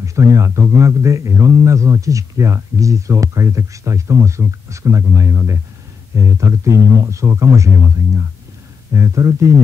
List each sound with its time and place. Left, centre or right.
0.0 s a man's voice: right
8.9 s a man's voice: right